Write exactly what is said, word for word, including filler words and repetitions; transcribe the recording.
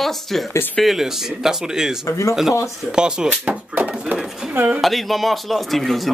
Passed yet? It's fearless. That's what it is. Have you not And passed yet? Pass what? You know. I need my martial arts D V Ds.